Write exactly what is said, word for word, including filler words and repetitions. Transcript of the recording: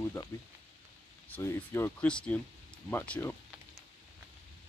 Would that be? So if you're a Christian, match it up.